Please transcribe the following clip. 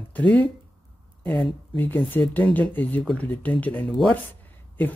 3, and we can say tangent is equal to the tangent inverse. If